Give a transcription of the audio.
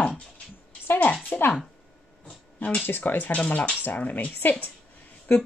Stay there, sit down. Now he's just got his head on my lap staring at me. Sit. Good.